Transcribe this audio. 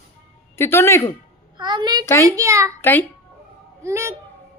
તે તો નાખ્યું. हाँ, मैं કઈ? दिया। કઈ? मैं।